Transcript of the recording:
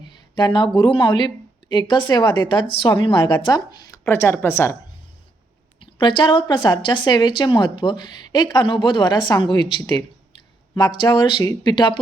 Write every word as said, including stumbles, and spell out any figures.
त्यांना गुरुमाऊली एकच सेवा देतात, स्वामी मार्गाचा प्रचार प्रसार. प्रचार व प्रसारच्या सेवेचे महत्त्व एक अनुभवद्वारा सांगू इच्छिते. मागच्या वर्षी पिठापूर.